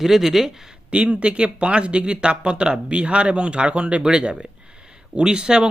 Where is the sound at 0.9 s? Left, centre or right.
Right.